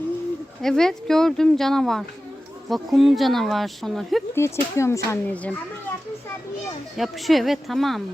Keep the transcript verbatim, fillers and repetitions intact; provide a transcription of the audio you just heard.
Evet, gördüm canavar. Vakumlu canavar. Onu hüp diye çekiyormuş anneciğim. Ama yapışabiliyor. Yapışıyor, evet, tamam.